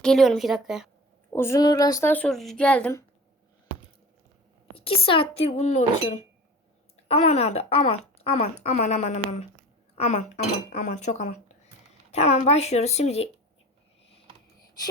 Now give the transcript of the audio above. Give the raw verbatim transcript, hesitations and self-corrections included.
Geliyorum iki dakikaya. Uzun uğraşlar sonucu geldim. İki saattir bununla uğraşıyorum. Aman abi, aman aman aman aman aman. Aman aman aman, çok aman. Tamam, başlıyoruz şimdi.